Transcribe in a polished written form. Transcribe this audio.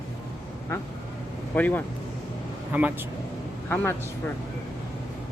Huh? What do you want? How much? How much for?